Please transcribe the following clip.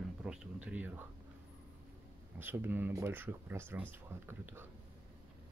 Просто в интерьерах. Особенно на больших пространствах открытых.